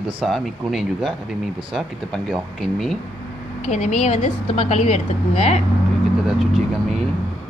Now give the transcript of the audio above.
Besar, mi kuning juga, tapi mi besar, kita panggil Hokkien mi. Okay, இந்த மீயை வந்து சுத்தமாக கழுவி எடுத்துக்கோங்க. Okay, kita dah cucikan mi.